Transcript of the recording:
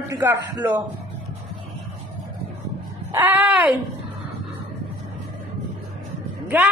থেকে আসলো। এই।